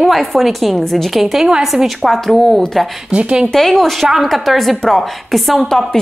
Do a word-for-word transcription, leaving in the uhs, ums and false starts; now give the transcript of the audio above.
O iPhone quinze, de quem tem o S vinte e quatro Ultra, de quem tem o Xiaomi quatorze Pro, que são top.